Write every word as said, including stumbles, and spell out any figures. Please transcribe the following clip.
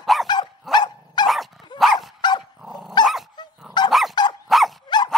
(no speech)